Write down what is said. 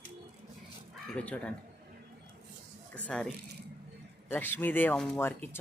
ఇగో చూడండి ఒకసారి లక్ష్మీదేవి అమ్మవారికి.